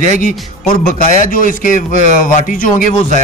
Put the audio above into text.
जाएगी और बकाया जो इसके वाटी जो होंगे वो ज़ाया।